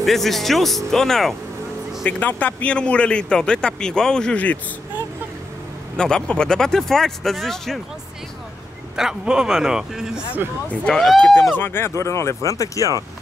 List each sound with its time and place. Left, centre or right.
0.0 s speech: centre
2.0 s a man's voice: centre
5.9 s speech: centre
8.9 s speech: centre
10.7 s a man's voice: centre
11.5 s speech: left